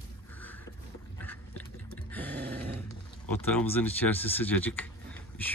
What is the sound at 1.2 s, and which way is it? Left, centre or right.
Dog, centre.